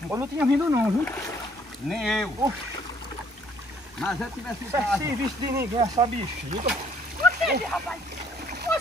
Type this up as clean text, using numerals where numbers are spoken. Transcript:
Eu não tinha vindo não, viu? Nem eu. Oxi. Mas eu tivesse em casa. Isso é serviço de ninguém, essa bexiga. Oxente, rapaz.